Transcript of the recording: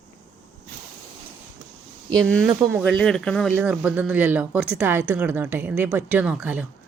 എന്നിപ്പോൾ മുകളിൽ കിടക്കണമെന്ന് വലിയ നിർബന്ധമൊന്നുമില്ലല്ലോ, കുറച്ച് താഴത്തും കിടന്നോട്ടെ, എന്തെങ്കിലും പറ്റുമോ നോക്കാമല്ലോ.